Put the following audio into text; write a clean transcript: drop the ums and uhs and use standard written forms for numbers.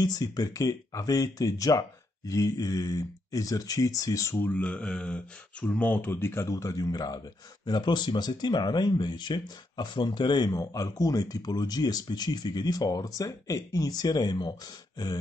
Perché avete già gli esercizi sul moto di caduta di un grave. Nella prossima settimana invece affronteremo alcune tipologie specifiche di forze e inizieremo